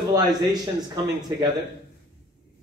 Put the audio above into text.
Civilizations coming together.